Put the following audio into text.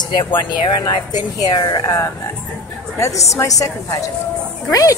It one year, and I've been here. No, this is my second pageant. Great.